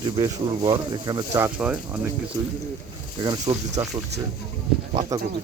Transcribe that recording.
বেশ উর্বর, এখানে চাষ হয় অনেক কিছুই। এখানে সবজি চাষ হচ্ছে, পাতাকপি।